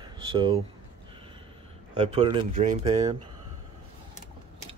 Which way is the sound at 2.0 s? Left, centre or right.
Centre.